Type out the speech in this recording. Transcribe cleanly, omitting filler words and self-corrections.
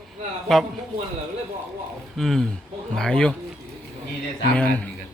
ครับ หลายอยู่ นี่ได้สามอันนี่ก็